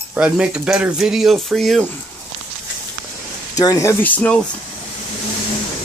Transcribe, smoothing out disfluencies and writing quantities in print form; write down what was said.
Or I'd make a better video for you during heavy snow.